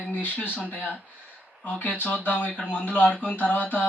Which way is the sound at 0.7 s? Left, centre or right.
Right.